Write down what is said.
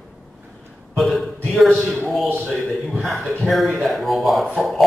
But the DRC rules say that you have to carry that robot for